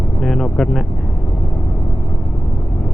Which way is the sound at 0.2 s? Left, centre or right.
Centre.